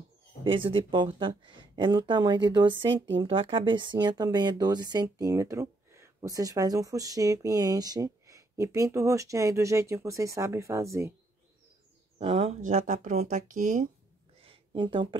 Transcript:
Peso de porta é no tamanho de 12 centímetros. A cabecinha também é 12 centímetros. Vocês fazem um fuxico e enchem. E pinta o rostinho aí do jeitinho que vocês sabem fazer. Ó, já tá pronto aqui. Então,